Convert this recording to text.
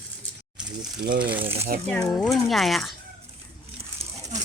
ลูกเลอเลยนะครับ โอ้โหยังใหญ่อะ